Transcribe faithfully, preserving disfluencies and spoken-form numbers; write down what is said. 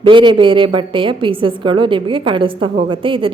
ಬೇರೆ ಬೇರೆ ಬಟ್ಟೆಯ ಪೀಸಸ್ಗಳು ನಿಮಗೆ ಕಾಣಿಸ್ತಾ ಹೋಗುತ್ತೆ. ಇದನ್ನು.